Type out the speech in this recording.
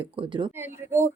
ಹೋದ್ರು. ಎಲ್ರಿಗೂ.